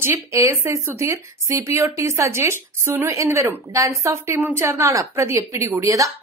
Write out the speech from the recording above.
Mujeeb, ASI Sudheer, CPO T Sajesh, Sunu എന്നിവരും DANSAF ടീമും ചേർന്നാണ് പ്രതിയെ പിടികൂടിയത്.